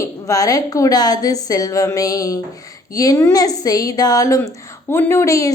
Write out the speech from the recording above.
வரக்கூடாது செல்வமே. என்ன செய்தாலும் உன்னுடைய